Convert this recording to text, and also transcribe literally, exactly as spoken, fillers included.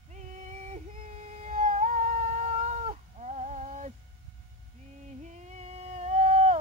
Feel us, feel.